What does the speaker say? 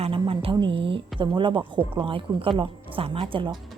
น้ำมันเท่านี้ สมมุติเราบอก 600 คุณก็ล็อกสามารถจะล็อก